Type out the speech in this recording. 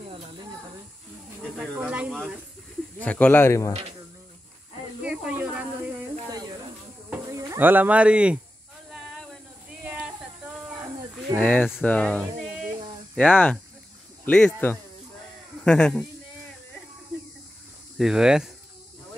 Sacó lágrimas. Sacó lágrimas. ¿Qué estoy llorando, digo yo? Estoy llorando. Hola, Mari. Hola, buenos días a todos. Buenos días. Eso. Ya. Listo. ¿Sí ves?